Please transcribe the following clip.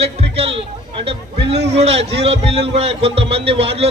Electrical అంటే బిల్లులు కూడా జీరో బిల్లులు కూడా కొంతమంది వార్డులో.